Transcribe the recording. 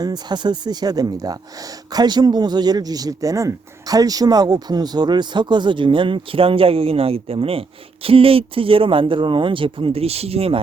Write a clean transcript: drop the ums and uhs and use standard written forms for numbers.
사서 쓰셔야 됩니다. 칼슘 붕소제를 주실 때는 칼슘하고 붕소를 섞어서 주면 기량작용이 나기 때문에 킬레이트제로 만들어 놓은 제품들이 시중에 많이